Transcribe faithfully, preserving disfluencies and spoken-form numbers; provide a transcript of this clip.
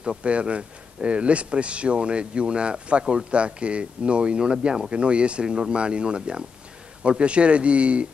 Per eh, l'espressione di una facoltà che noi non abbiamo, che noi esseri normali non abbiamo. Ho il piacere di